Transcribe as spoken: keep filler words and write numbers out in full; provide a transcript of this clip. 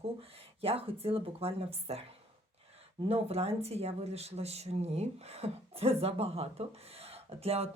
Я хотіла буквально все. Но вранці я вирішила, що ні, це забагато. Для.